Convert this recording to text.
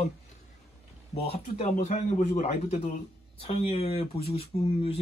뭐 합주 때 한번 사용해 보시고 라이브 때도 사용해 보시고 싶으신.